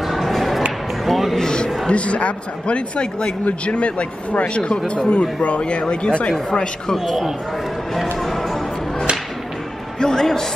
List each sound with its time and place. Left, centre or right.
0.0 s a sound: centre
1.9 s a man's voice: left
3.4 s speech: left
4.6 s a man's voice: left
7.9 s music: centre
9.9 s a man's voice: left